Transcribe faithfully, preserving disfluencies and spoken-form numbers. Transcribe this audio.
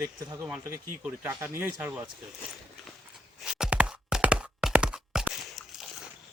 দেখতে থাকো মালটাকে কি করি, টাকা নিয়েই ছাড়বো আজকে।